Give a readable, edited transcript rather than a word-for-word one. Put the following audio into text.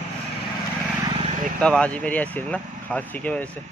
एक तो आवाज़ ही मेरी ऐसी है ना खांसी की वजह से।